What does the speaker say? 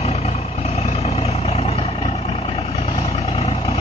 (no speech)